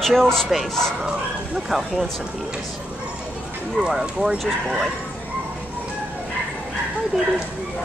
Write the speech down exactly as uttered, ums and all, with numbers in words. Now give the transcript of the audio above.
Chill space. Look how handsome he is. You are a gorgeous boy. Hi, baby.